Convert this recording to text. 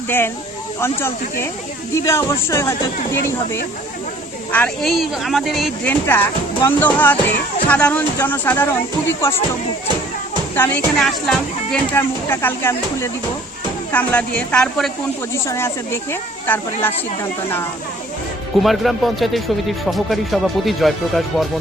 দেন অঞ্চল থেকে দিবে অবশ্যই, হয়তো একটু দেরি হবে। আর এই আমাদের এই ড্রেনটা বন্ধ হওয়াতে সাধারণ জনসাধারণ খুবই কষ্ট ভুগছে। তো আমি এখানে আসলাম, ড্রেনটার মুখটা কালকে আমি খুলে দিব কামলা দিয়ে, তারপরে কোন পজিশনে আছে দেখে তারপরে লাস্ট সিদ্ধান্ত নেওয়া হবে। কুমারগ্রাম পঞ্চায়েতের সমিতির সহকারী সভাপতি জয়প্রকাশ বর্মন।